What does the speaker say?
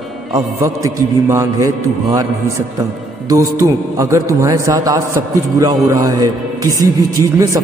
अब वक्त की भी मांग है, तू हार नहीं सकता। दोस्तों, अगर तुम्हारे साथ आज सब कुछ बुरा हो रहा है, किसी भी चीज में।